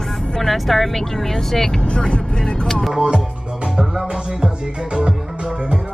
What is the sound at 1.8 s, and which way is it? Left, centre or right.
Speech, left.